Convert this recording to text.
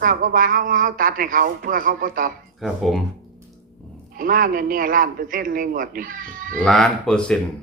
เขาก็ว่าเฮาตัดให้เขาเพื่อเขาบ่ตัด ครับผม มาเนี่ยล้านเปอร์เซ็นต์เลยงวดนี้ ล้านเปอร์เซ็นต์